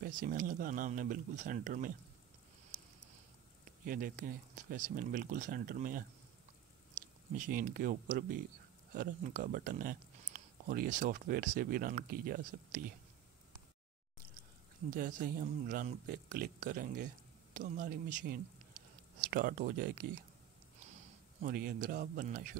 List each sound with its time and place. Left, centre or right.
0.0 s speech: right
3.8 s speech: right
7.3 s speech: right
14.9 s speech: right
21.4 s speech: right